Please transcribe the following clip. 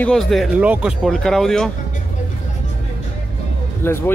Amigos de Locos por el Car Audio, les voy